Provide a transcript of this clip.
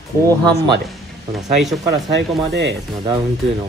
後半まで、その最初から最後までその Down to の。